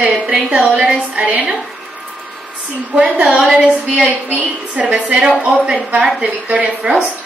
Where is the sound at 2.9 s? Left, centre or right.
Right.